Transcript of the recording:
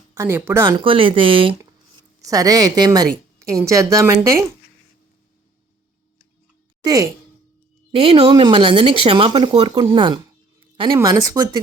అని ఎప్పుడూ అనుకోలేదే. సరే అయితే మరి ఏం చేద్దామంటే, నేను మిమ్మల్ని అందరినీ క్షమాపణ కోరుకుంటున్నాను అని మనస్ఫూర్తిగా.